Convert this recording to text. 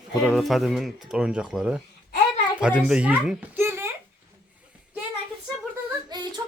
Burada da Fadime'in oyuncakları. Evet arkadaşlar. Fadim ve Yiğit'in. Gelin. Gelin arkadaşlar, burada da çok